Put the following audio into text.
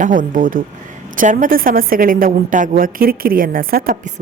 ಹೊಂದಬಹುದು. ಚರ್ಮದ ಸಮಸ್ಯೆಗಳಿಂದ ಉಂಟಾಗುವ ಕಿರಿಕಿರಿಯನ್ನು ಸಹ ತಪ್ಪಿಸಬಹುದು.